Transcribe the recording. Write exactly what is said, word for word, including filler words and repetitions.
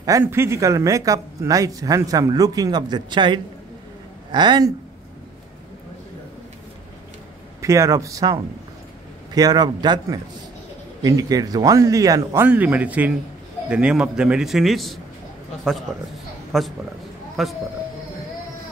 And physical makeup, nice handsome looking of the child, and fear of sound, fear of darkness indicates only and only medicine. The name of the medicine is phosphorus, phosphorus, phosphorus.